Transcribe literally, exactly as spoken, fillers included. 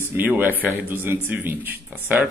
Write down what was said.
mil F R duzentos e vinte, tá certo?